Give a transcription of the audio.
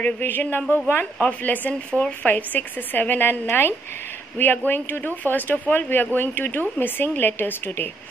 Revision number 1 of lesson 4, 5, 6, 7 and 9. We are going to do, first of all, we are going to do missing letters today.